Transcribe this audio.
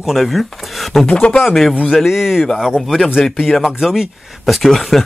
Qu'on a vu. Donc pourquoi pas, mais vous allez, bah, alors on peut pas dire que vous allez payer la marque Xiaomi, parce que